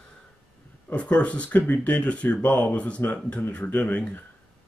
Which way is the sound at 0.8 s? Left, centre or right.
Centre.